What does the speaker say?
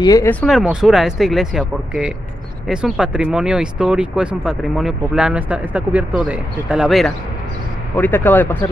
Y es una hermosura esta iglesia porque es un patrimonio histórico, es un patrimonio poblano, está cubierto de talavera. Ahorita acaba de pasar.